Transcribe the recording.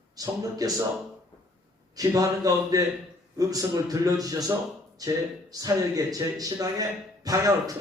성령께서 기도하는 가운데 음성을 들려주셔서 제 사역에, 제 신앙의 방향을.